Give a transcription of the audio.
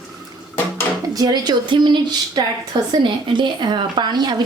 જ્યારે ચોથી minute start થશે ને એટલે પાણી આવી.